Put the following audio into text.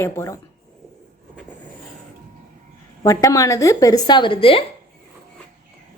போகிறோம். வட்டமானது பெருசாக வருது.